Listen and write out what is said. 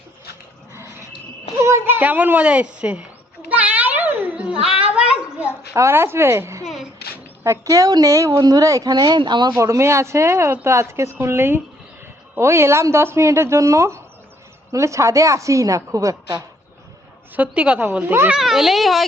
কেমন মজা এসছে? আবার আসবে? কেউ নেই বন্ধুরা এখানে, আমার বড় মেয়ে আছে, ও তো আজকে স্কুল নেই। ওই এলাম 10 মিনিটের জন্য, বলে ছাদে আসি না খুব একটা, সত্যি কথা বলতে গিয়ে এলেই হয়।